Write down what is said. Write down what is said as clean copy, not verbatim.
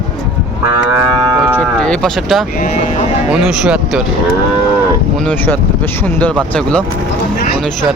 65। এই পাশেরটা 69, 69। বেশ সুন্দর বাচ্চাগুলো, 69।